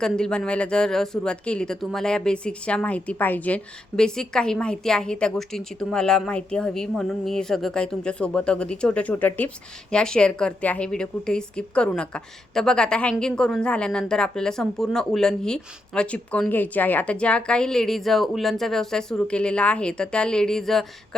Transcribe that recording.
कंदील बनवायला जर सुरुवात केली तर तुम्हाला या बेसिक्सच्या माहिती पाहिजे. बेसिक काही माहिती आहे त्या गोष्टींची तुम्हाला माहिती हवी, म्हणून मी हे सगळं काही तुमच्यासोबत अगदी छोट्या छोट्या टिप्स या शेअर करते आहे. व्हिडिओ कुठेही स्किप करू नका. तर बघा, आता हँगिंग करून झाल्यानंतर आपल्याला संपूर्ण उलन ही चिपकवून घ्यायची आहे. आता ज्या काही लेडीज उलनचा व्यवसाय सुरू केलेला आहे तर त्या लेडीज